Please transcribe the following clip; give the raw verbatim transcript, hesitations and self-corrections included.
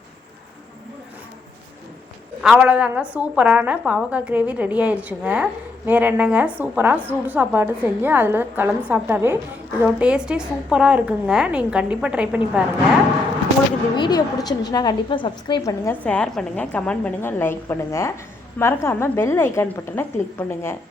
அவ்வளோதாங்க, சூப்பரான பாவக்காய் கிரேவி ரெடி ஆயிடுச்சுங்க. வேறு என்னங்க, சூப்பராக சூடு சாப்பாடு செஞ்சு அதில் கலந்து சாப்பிட்டாவே இதோட டேஸ்ட்டே சூப்பராக இருக்குங்க. நீங்கள் கண்டிப்பாக ட்ரை பண்ணி பாருங்கள். உங்களுக்கு இந்த வீடியோ பிடிச்சிருந்துச்சுன்னா கண்டிப்பாக சப்ஸ்கிரைப் பண்ணுங்கள், ஷேர் பண்ணுங்கள், கமெண்ட் பண்ணுங்கள், லைக் பண்ணுங்கள். மறக்காமல் பெல் ஐக்கான் பட்டனை கிளிக் பண்ணுங்கள்.